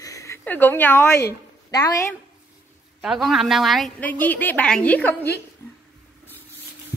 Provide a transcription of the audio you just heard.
Cũng nhồi. Đau em. Trời con nằm nào ngoài đi, đi bàn giết không giết.